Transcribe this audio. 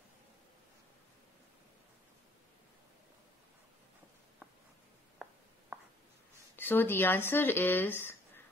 So the answer is